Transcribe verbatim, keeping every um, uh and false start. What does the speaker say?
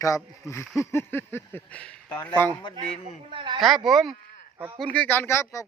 ครับ ตอนแรก ฟัง มันดิน ครับผม ขอบคุณคือกันครับขอบ